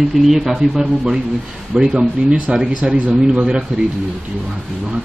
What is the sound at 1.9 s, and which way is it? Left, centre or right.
Speech, right.